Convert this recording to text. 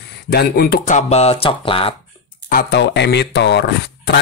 Dan untuk kabel coklat atau emitor